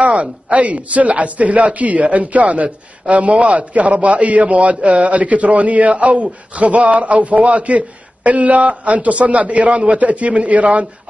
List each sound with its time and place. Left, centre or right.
0.0 s a man's voice: right